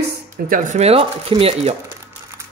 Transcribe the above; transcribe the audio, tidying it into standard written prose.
نتاع الخميره الكيميائية.